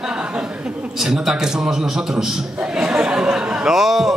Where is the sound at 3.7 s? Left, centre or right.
Centre.